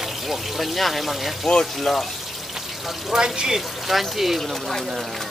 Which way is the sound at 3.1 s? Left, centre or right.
Right.